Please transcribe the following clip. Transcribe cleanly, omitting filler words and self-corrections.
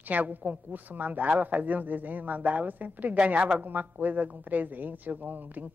Tinha algum concurso, mandava, fazia uns desenhos, mandava, sempre ganhava alguma coisa, algum presente, algum brinquedo.